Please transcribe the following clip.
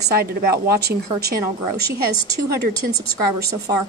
Excited about watching her channel grow. She has 210 subscribers so far.